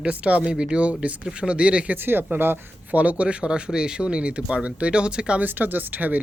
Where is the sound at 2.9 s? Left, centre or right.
Right.